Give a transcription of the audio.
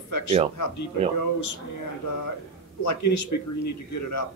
Affects how deep it goes, and like any speaker, you need to get it out.